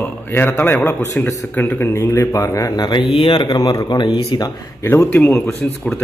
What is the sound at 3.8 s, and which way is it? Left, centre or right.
Speech, left.